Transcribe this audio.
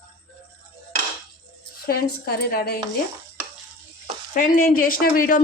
Friends, curry ready అయింది. Friend, నేను చేసిన వీడియో.